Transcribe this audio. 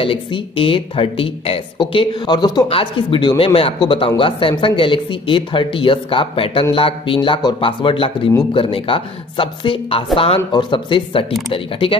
Galaxy A30s। Okay, और दोस्तों आज की इस वीडियो में मैं आपको बताऊंगा Samsung Galaxy A30s का pattern lock, pin lock और password lock remove करने का सबसे आसान और सबसे सटीक तरीका। ठीक है।